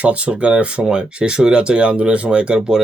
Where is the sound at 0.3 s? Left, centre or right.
Right.